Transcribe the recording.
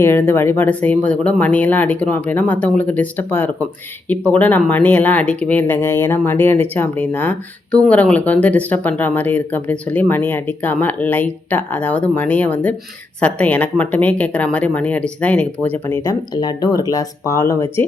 எழுந்து வழிபாடு செய்யும்போது கூட மணியெல்லாம் அடிக்கிறோம் அப்படின்னா மற்றவங்களுக்கு டிஸ்டர்பாக இருக்கும். இப்போ கூட நான் மணியெல்லாம் அடிக்கவே இல்லைங்க. ஏன்னா மணி அடித்தேன் அப்படின்னா தூங்குறவங்களுக்கு வந்து டிஸ்டர்ப் பண்ணுற மாதிரி இருக்குது அப்படின்னு சொல்லி மணி அடிக்காமல் லைட்டாக, அதாவது மணியை வந்து சத்தம் எனக்கு மட்டுமே கேட்குற மாதிரி மணி அடித்து தான் இன்றைக்கி பூஜை பண்ணிட்டேன். லட்டும் ஒரு கிளாஸ் பாலும் வச்சு.